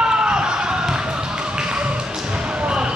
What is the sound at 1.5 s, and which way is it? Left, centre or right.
Music, right.